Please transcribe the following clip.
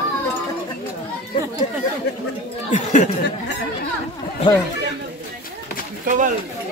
Cristóbal.